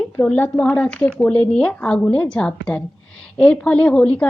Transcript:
প্রহ্লাদ মহারাজকে কোলে নিয়ে আগুনে ঝাঁপ দেন। এর ফলে হোলিকা।